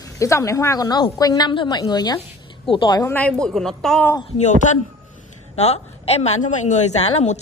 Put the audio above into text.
Cái dòng này hoa của nó ở quanh năm thôi mọi người nhé. Củ tỏi hôm nay bụi của nó to, nhiều thân. Đó, em bán cho mọi người giá là